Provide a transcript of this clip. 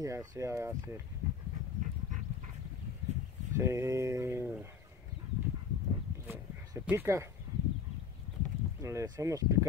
Ya se hace, se pica, le hacemos picar.